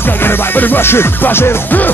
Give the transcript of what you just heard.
Can't get it back, but the Russian, Russian.